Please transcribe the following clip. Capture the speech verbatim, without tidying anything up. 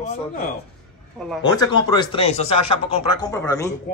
Não. Onde você comprou esse trem? Se você achar pra comprar, compra pra mim.